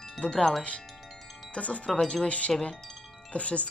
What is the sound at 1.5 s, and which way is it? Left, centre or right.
Wind chime, left.